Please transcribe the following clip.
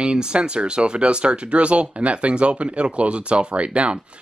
Sensor. So if it does start to drizzle and that thing's open, it'll close itself right down.